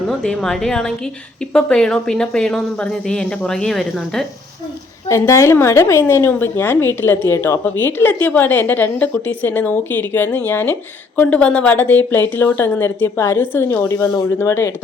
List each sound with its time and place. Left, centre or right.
0.1 s a woman's voice: centre
5.0 s a woman's voice: left
11.2 s a woman's voice: centre; by 14.7 s left